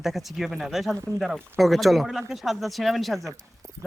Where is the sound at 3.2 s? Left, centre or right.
Right.